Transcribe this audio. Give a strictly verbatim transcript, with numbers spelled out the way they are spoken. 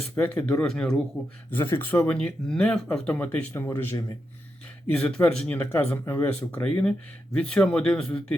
Безпеки дорожнього руху, зафіксовані не в автоматичному режимі і затверджені наказом М В С України від сьомого одинадцятого.